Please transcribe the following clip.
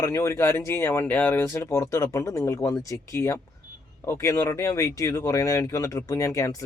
പറഞ്ഞു, ഒരു കാര്യം ചെയ്യും, ഞാൻ വണ്ടി റെയിൽവേ സ്റ്റേഷന്റെ പുറത്ത് കിടപ്പുണ്ട്, നിങ്ങൾക്ക് വന്ന് ചെക്ക് ചെയ്യാം, ഓക്കെ എന്ന് പറഞ്ഞിട്ട് ഞാൻ വെയിറ്റ് ചെയ്തു കുറേ നേരം. എനിക്ക് വന്ന ട്രിപ്പ് ഞാൻ ക്യാൻസൽ.